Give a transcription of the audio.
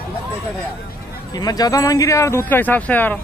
कीमत ज़्यादा मांगी रही यार दूध का हिसाब से यार।